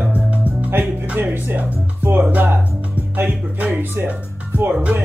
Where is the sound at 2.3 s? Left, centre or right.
Right.